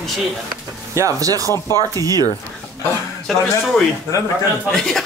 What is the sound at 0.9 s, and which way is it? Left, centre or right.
Speech, right.